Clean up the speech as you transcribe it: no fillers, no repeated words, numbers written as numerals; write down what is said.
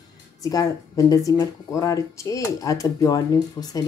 እዚህ ጋር በእንደዚህ መልኩ ቆራርጬ አጥቤዋለሁ ፎሰሊያ።